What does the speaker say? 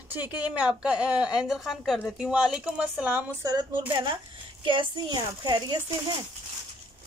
ठीक है, ये मैं आपका एंजल खान कर देती हूँ। वालेकुम अस्सलाम मुसर्रत नूर बहना, कैसी हैं आप, खैरियत से हैं?